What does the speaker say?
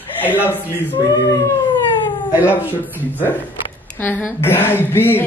I love sleeves, by the way. I love short sleeves, eh? Guy, babe.